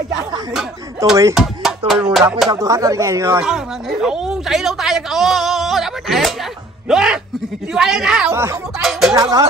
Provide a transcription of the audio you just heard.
Tôi bị mù đập cái xong tôi hết ra nghe rồi. Đủ chạy lỗ tay cho cậu, đã mới chạy. Nữa. Đi qua đây ra, không lỗ tay. Đó.